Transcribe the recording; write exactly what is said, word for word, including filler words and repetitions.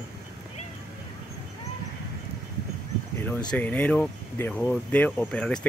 El once de enero dejó de operar este